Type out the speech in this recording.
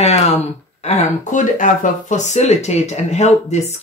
could have facilitate and help this.